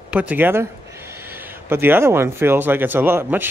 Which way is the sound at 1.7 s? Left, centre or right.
Centre.